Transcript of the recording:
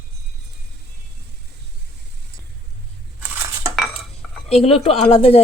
এগুলো একটু আলাদা।